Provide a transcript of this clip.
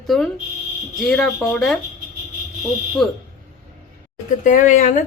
தூள், ஜீரா பவுடர், உப்பு. இதுக்கு தேவையான.